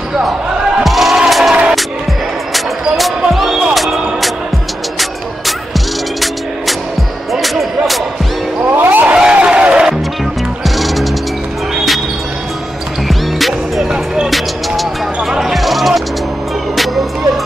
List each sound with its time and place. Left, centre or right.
0.8 s music: centre
2.5 s music: centre
7.3 s music: centre
8.6 s a sound: right
9.0 s a sound: right
10.6 s music: centre
13.1 s music: centre
14.3 s basketball bounce: centre
16.7 s music: centre